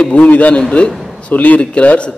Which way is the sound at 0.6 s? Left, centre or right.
Left.